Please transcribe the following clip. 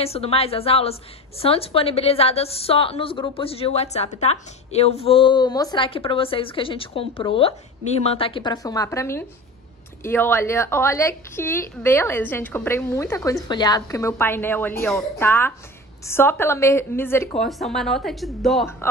E tudo mais, as aulas são disponibilizadas só nos grupos de WhatsApp, tá? Eu vou mostrar aqui pra vocês o que a gente comprou. Minha irmã tá aqui pra filmar pra mim. E olha, olha que beleza, gente. Comprei muita coisa folhada, porque meu painel ali, ó, tá só pela misericórdia, é uma nota de dó.